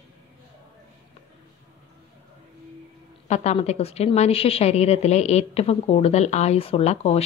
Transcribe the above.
പത്താമത്തെ ക്വസ്റ്റ്യൻ, മനുഷ്യ ശരീരത്തിലെ ഏറ്റവും കൂടുതൽ ആയുസ്സുള്ള കോശം?